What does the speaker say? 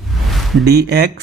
dx।